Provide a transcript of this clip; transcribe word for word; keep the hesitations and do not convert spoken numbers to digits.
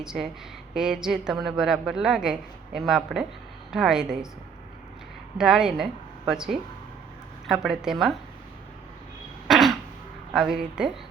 છે એ જે તમને બરાબર લાગે એમાં આપણે ઢાળી દઈશું. ઢાળીને પછી આપણે તેમાં આવી રીતે.